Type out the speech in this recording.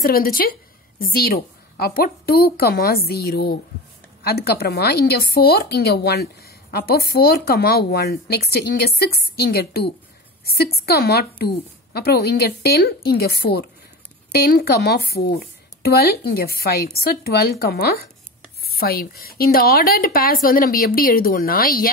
வந்துச்சு 0. அப்போ 2, 0. அதுக்கப்புறமா இங்க 4, இங்க 1. அப்போ 4, 1. நெக்ஸ்ட் இங்க 6, இங்க 2, 6, 2. அப்புறம் இங்க 10, இங்க 4, 10, 4. 12, இங்க 5. ஸோ 12, 5. இந்த ஆர்டர்டு பேர்ஸ் வந்து நம்ம எப்படி எழுதுவோம்னா,